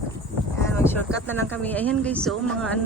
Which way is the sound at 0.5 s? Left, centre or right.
Centre.